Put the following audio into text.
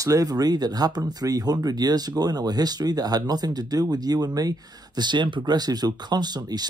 Slavery that happened 300 years ago in our history that had nothing to do with you and me. The same progressives who constantly